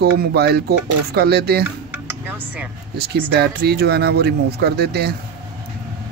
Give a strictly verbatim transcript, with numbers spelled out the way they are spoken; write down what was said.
को मोबाइल को ऑफ कर लेते हैं, इसकी बैटरी जो है ना वो रिमूव कर देते हैं।